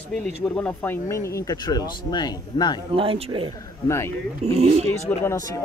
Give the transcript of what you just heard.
Village, we're gonna find many Inca trails. Nine. Nine trail. Nine. In this case, we're gonna see.